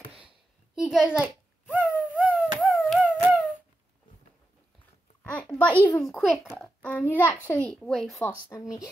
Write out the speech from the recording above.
He goes like, but even quicker. He's actually way faster than me.